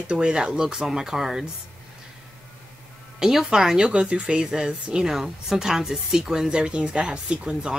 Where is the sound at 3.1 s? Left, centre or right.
Centre.